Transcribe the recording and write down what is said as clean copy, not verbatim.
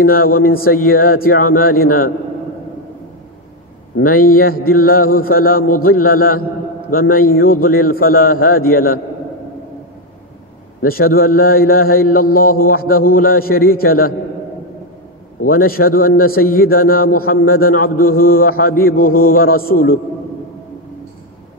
ومن سيئات أعمالنا. من يهد الله فلا مضل له ومن يضلل فلا هادي له. نشهد أن لا إله إلا الله وحده لا شريك له، ونشهد أن سيدنا محمدا عبده وحبيبه ورسوله.